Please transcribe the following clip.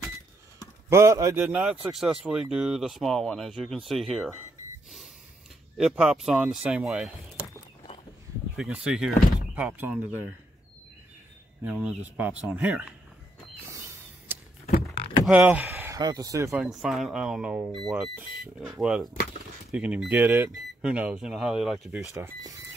But I did not successfully do the small one, as you can see here. It pops on the same way. If you can see here, it pops onto there. The other one just pops on here. Well, I have to see if I can find, I don't know what, if you can even get it. Who knows, you know how they like to do stuff.